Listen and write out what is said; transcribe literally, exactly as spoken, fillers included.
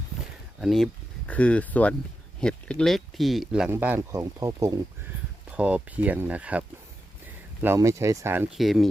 อันนี้คือสวนเห็ดเล็กๆ ที่หลังบ้านของพ่อพง พอเพียงนะครับ เราไม่ใช้สารเคมี